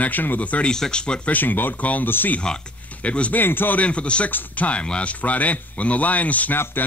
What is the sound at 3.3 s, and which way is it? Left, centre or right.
Speech, left.